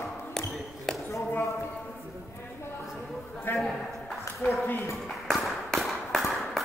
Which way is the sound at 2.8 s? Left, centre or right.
Centre.